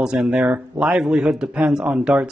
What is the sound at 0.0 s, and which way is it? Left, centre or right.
A man's voice, centre.